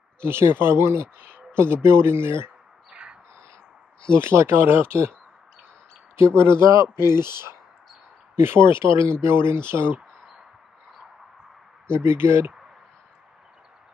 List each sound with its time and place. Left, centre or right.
0.2 s speech: right
2.9 s squawk: right
4.1 s speech: right
6.1 s speech: right
11.9 s speech: right